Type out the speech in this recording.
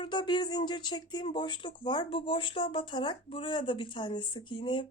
Burada bir zincir çektiğim boşluk var. Bu boşluğa batarak buraya da bir tane sık iğne.